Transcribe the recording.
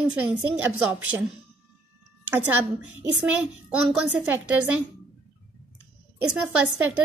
Influencing absorption. अच्छा, अब इसमें कौन कौन से फैक्टर्स हैं? इसमें फर्स्ट फैक्टर।